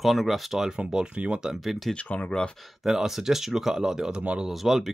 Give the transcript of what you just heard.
chronograph style from Baltany, you want that vintage chronograph, then I suggest you look at a lot of the other models as well,